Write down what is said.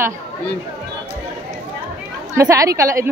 இந்த saree colour, இந்த.